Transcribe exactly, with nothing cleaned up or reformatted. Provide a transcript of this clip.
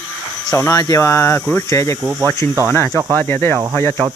Sau nó chiều cú lúc chế thì cú võ chín tỏ nè cho khỏi tiền tới đầu họ cho cháu.